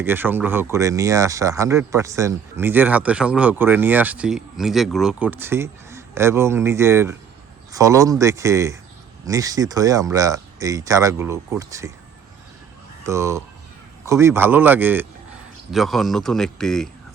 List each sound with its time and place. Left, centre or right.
0.0 s speech: centre
13.1 s speech: centre